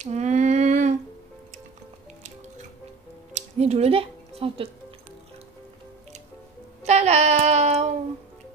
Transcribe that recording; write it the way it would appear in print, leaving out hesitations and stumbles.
Ini dulu deh, satu. Tada!